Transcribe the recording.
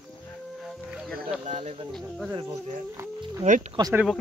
है, कसरी बोक्ने?